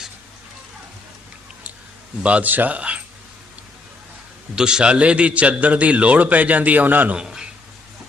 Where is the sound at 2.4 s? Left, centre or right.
Right.